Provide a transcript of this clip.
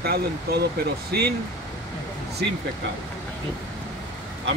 En todo, pero sin pecado.